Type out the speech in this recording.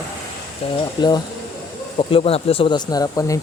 तर आपलं पकलो पण आपल्यासोबत असणार, पण.